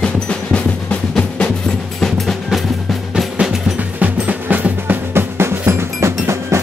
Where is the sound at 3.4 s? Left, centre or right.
Centre.